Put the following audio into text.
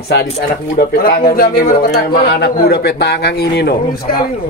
Sadis anak muda pe tangan ini no. Memang anak muda pe tangan ini no. Sekali no.